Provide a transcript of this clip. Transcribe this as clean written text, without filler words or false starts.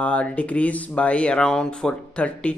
decrease by around for 30.